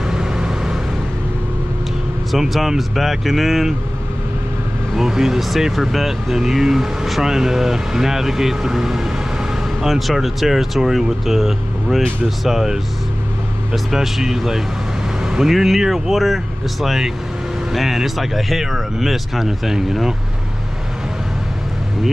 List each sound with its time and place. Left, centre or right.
0.0 s vehicle: centre
2.3 s speech: centre
4.9 s speech: centre
13.8 s speech: centre